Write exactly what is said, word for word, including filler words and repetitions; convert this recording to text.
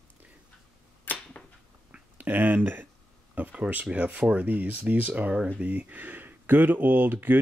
And of course we have four of these. These are the good old good.